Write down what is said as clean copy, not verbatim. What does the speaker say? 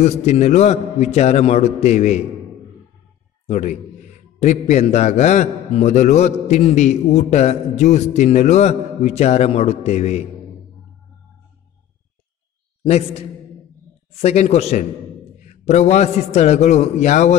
Juice ತಿನ್ನಲು ವಿಚಾರ ಮಾಡುತ್ತೇವೆ. ನೋಡ್ರಿ, ಟ್ರಿಪ್ ಎಂದಾಗ ಮೊದಲು ತಿಂಡಿ, ಊಟ, ಜ್ಯೂಸ್ ತಿನ್ನಲು ವಿಚಾರ ಮಾಡುತ್ತೇವೆ. Next second question, ಪ್ರವಾಸಿ ಸ್ಥಳಗಳು ಯಾವ